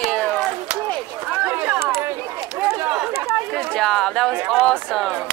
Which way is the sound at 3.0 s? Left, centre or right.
Centre.